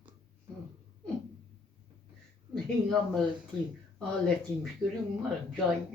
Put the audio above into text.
Hîna miletî aletî mişkirin var, cay.